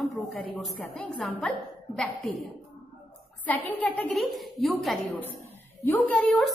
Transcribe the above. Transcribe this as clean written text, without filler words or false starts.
Prokaryotes कहते हैं। Example bacteria. Second category eukaryotes. Eukaryotes.